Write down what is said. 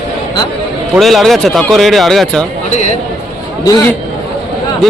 పొడేలు అడగచ్చా? తక్కువ రేటు అడగచ్చా దీనికి?